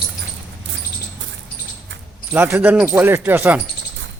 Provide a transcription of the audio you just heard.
લાઠીદડનું police station.